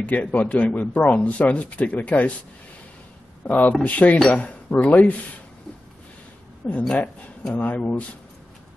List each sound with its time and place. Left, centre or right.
0.0 s speech: left
3.4 s speech: left
6.6 s speech: left